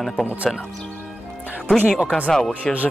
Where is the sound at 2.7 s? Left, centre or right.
Centre.